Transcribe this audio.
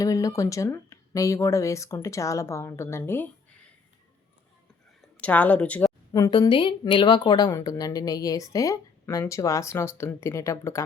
చలివిడిలో కొంచెం నెయ్యి కూడా వేసుకుంటే చాలా బాగుంటుందండి. చాలా రుచిగా ఉంటుంది, నిల్వ కూడా ఉంటుందండి. నెయ్యి వేస్తే మంచి వాసన వస్తుంది తినేటప్పుడు.